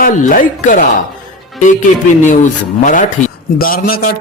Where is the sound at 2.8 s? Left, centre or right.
Left.